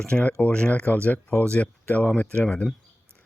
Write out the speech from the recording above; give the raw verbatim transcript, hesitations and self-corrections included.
Orijinal, orijinal kalacak. Pause yapıp devam ettiremedim.